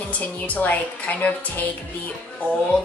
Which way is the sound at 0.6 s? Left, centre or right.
Left.